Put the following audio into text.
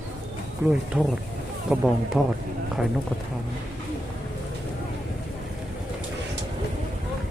กล้วยทอด กระบองทอด ไข่นกกระทา